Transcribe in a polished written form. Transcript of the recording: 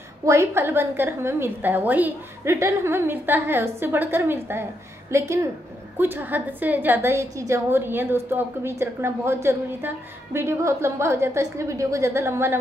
वही फल बनकर हमें मिलता है, वही रिटर्न हमें मिलता है, उससे बढ़कर मिलता है। लेकिन कुछ हद से ज़्यादा ये चीज़ें हो रही हैं दोस्तों, आपके बीच रखना बहुत ज़रूरी था। वीडियो बहुत लंबा हो जाता है, इसलिए वीडियो को ज़्यादा लंबा ना।